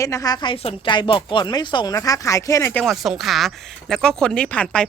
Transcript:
นะคะ ใครสนใจบอกก่อนไม่ส่งนะคะ ขายแค่ในจังหวัดสงขลาแล้วก็คนที่ผ่านไป